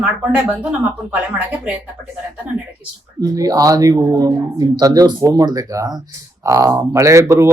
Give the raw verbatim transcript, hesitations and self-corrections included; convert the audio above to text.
ಮಾಡ್ಕೊಂಡೇ ಬಂದು ನಮ್ಮ ಅಪ್ಪನ ಕೊಲೆ ಮಾಡಕ್ಕೆ ಪ್ರಯತ್ನ ಪಟ್ಟಿದ್ದಾರೆ ಅಂತ ನಾನು ಹೇಳಕ್ ಇಷ್ಟಪಡ್ತೀನಿ. ಆ ನೀವು ನಿಮ್ಮ ತಂದೆಯವ್ರು ಫೋನ್ ಮಾಡಿದಾಗ ಆ ಮಳೆ ಬರುವ.